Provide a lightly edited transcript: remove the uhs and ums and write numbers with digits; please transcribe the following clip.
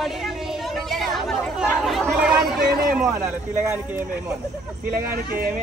పిల్లగానికి ఏమేమో అనాలి, పిల్లగానికి ఏమేమో అనాలి, పిల్లగానికి ఏమే.